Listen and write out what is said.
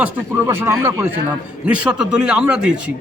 পুনর্বাসন আমরা করেছিলাম, নিঃশর্ত দলিল আমরা দিয়েছি।